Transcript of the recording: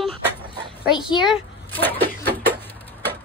Right here.